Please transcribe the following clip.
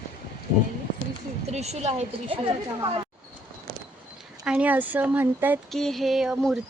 त्रिशूल आहे, त्रिशूल. आणि असं म्हणतात की हे मूर्ती.